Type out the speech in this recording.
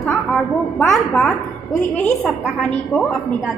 था और वो बार बार वही सब कहानी को अपनी दादी।